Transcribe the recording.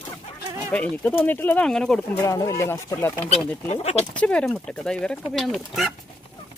അപ്പോൾ എനിക്ക് തോന്നിയിട്ടുള്ളത് അങ്ങനെ കൊടുക്കുമ്പോഴാണ് വലിയ നഷ്ടമില്ലാത്തതെന്ന് തോന്നിയിട്ടുള്ളത്. കുറച്ച് പേരെ മുട്ടക്ക് ഇവരൊക്കെ ഞാൻ നിർത്തി.